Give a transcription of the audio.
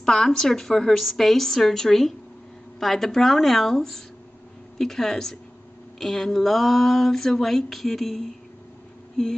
Sponsored for her spay surgery by the Brownells because Ann loves a white kitty. Yeah.